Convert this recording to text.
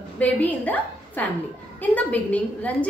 Baby in the family. In the beginning, Ranjit.